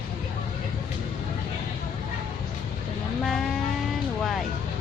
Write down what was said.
Ito naman, white.